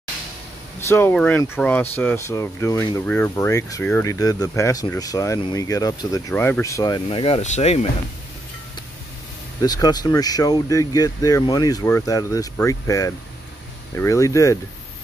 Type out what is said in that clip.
So we're in process of doing the rear brakes. We already did the passenger side, and we get up to the driver's side, and I gotta say, man, this customer show did get their money's worth out of this brake pad. They really did.